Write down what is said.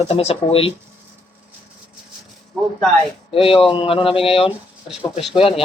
Kami sa puwil. Ito yung ano namin ngayon, presko-presko yan.